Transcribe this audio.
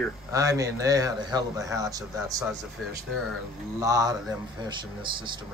I mean, they had a hell of a hatch of that size of fish. There are a lot of them fish in this system.